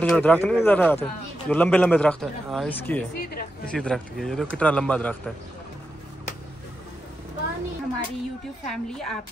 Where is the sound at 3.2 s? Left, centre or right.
Left.